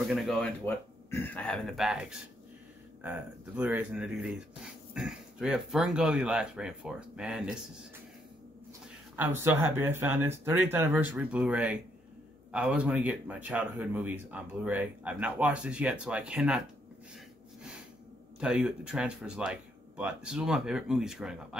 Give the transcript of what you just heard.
We're going to go into what I have in the bags, the Blu-rays and the DVDs. So we have FernGully Last Rainforest. Man, this is... I'm so happy I found this. 30th anniversary Blu-ray. I always want to get my childhood movies on Blu-ray. I've not watched this yet, so I cannot tell you what the transfer is like. But this is one of my favorite movies growing up.